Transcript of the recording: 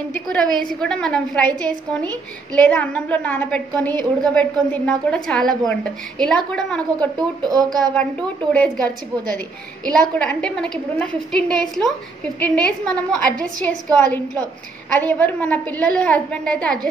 మెంతికూర వేసి కూడా మనం ఫ్రై చేసుకొని లేదా అన్నంలో నానబెట్టుకొని ఉడకబెట్టుకొని తిన్నా కూడా చాలా బాగుంటుంది. ఇలా కూడా మనకు ఒక 1 to 2 days గడిచిపోతుంది. ఇలా కూడా అంటే మనకి ఇప్పుడున్న 15 డేస్లో 15 డేస్ మనము అడ్జస్ట్ చేసుకోవాలి ఇంట్లో. అది ఎవరు మన పిల్లలు హస్బెండ్ అయితే అడ్జస్ట్.